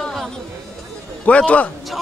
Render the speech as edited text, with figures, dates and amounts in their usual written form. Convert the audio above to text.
Kwetwa?